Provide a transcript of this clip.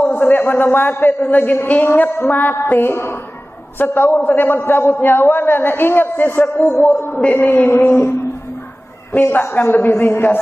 sendeqman mate terus ne gin inget mate. Setahun sendeqman cabut nyawane, ne inget siksa kubur, ndeqne ini. Mintakan lebih ringkas.